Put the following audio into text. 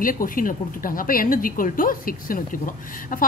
கொஷினில் கொடுத்துட்டாங்க. அப்போ n is equal to 6ன்னு வச்சுக்கிறோம்.